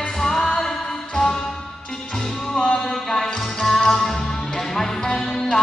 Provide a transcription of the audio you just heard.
Decided to talk to two other guys now. Me and my friend.